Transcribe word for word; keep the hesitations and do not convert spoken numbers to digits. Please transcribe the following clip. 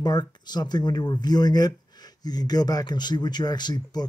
Mark something when you were viewing it, you can go back and see what you actually booked.